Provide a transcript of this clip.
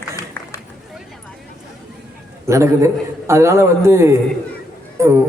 நடக்குது. அதனால வந்து.